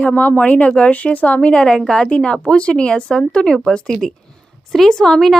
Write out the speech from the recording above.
મણિનગર શ્રી સ્વામિનારાયણ ગાદીના પૂજનીય સંતોની ઉપસ્થિતિ. શ્રી સ્વામિનારાયણ.